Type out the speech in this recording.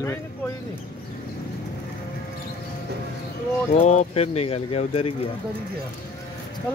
कोई नहीं, वो फिर निकल गया, उधर ही गया। उधर ही गया।